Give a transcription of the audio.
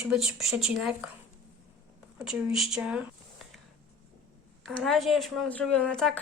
Musi być przecinek. Oczywiście. Na razie już mam zrobione tak.